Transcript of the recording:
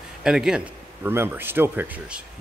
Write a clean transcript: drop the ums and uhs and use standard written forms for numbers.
And again, remember, still pictures.